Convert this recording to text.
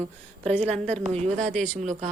ప్రజలందరూ యూదా దేశంలో.